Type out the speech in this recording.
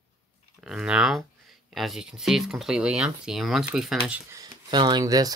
And now, as you can see, it's completely empty. And once we finish filling this